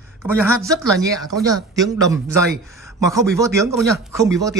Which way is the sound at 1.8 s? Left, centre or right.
Centre.